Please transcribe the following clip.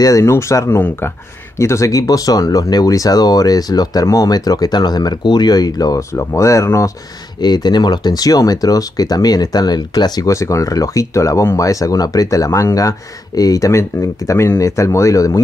De no usar nunca. Y estos equipos son los nebulizadores, los termómetros, que están los de mercurio y los modernos. Tenemos los tensiómetros, que también están el clásico ese con el relojito, la bomba esa que uno aprieta, la manga. Y también está el modelo de muñeca.